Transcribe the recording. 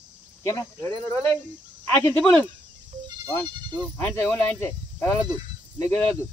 Camera ready rolling action తిప్పులు. 1 2 hands only hands, కదలద్దు, leg కదలద్దు.